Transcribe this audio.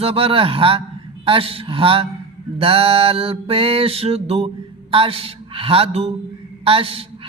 জবর হা, আশ হা, দাল পেশ দু, আশহাদু, আশ।